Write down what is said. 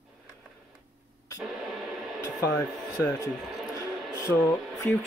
to 5:30. So